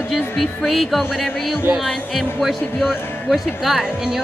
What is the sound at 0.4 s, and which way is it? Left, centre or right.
Speech, centre.